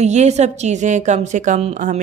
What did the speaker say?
ये सब चीज़ें कम से कम हमें।